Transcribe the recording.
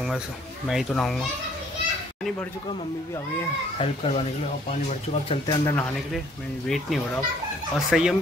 मैं ही तो नहाऊंगा। पानी भर चुका, मम्मी भी आ गई है हेल्प करवाने के लिए, और पानी भर चुका। अब चलते हैं अंदर नहाने के लिए, मैं वेट नहीं हो रहा। और संयम।